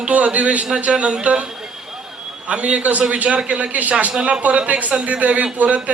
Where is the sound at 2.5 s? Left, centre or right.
Right.